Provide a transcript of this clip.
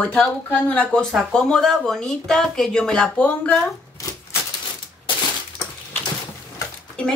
Estaba buscando una cosa cómoda, bonita, que yo me la ponga. Y me he